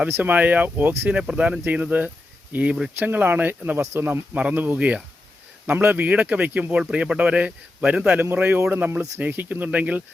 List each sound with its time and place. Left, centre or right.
0.2 s speech: right
8.2 s speech: right